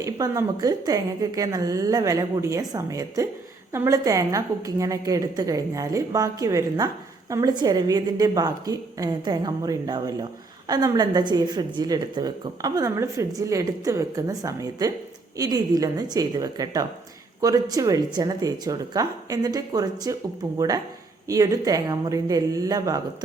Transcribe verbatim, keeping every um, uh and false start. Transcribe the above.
ഇപ്പം നമുക്ക് തേങ്ങയ്ക്കൊക്കെ നല്ല വില കൂടിയ സമയത്ത് നമ്മൾ തേങ്ങ കുക്കിങ്ങിനൊക്കെ എടുത്തു കഴിഞ്ഞാൽ ബാക്കി വരുന്ന നമ്മൾ ചിരവിയതിന്റെ ബാക്കി തേങ്ങാമുറി ഉണ്ടാവുമല്ലോ, അത് നമ്മൾ എന്താ ചെയ്യുക, ഫ്രിഡ്ജിൽ എടുത്ത് വെക്കും. അപ്പോൾ നമ്മൾ ഫ്രിഡ്ജിൽ എടുത്ത് വെക്കുന്ന സമയത്ത് ഈ രീതിയിലൊന്ന് ചെയ്ത് വെക്കട്ടോ. കുറച്ച് വെളിച്ചെണ്ണ തേച്ച് കൊടുക്കുക. എന്നിട്ട് കുറച്ച് ഉപ്പും കൂടെ ഈ ഒരു തേങ്ങാമുറിന്റെ എല്ലാ ഭാഗത്തും.